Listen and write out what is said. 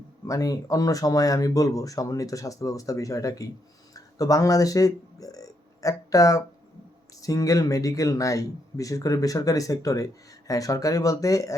মানে অন্য সময় আমি বলবো সমন্বিত স্বাস্থ্য ব্যবস্থা বিষয়টা কী। তো বাংলাদেশে একটা সিঙ্গেল মেডিকেল নাই, বিশেষ করে বেসরকারি সেক্টরে। হ্যাঁ, সরকারি বলতে।